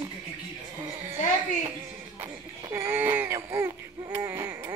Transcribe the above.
Steffi.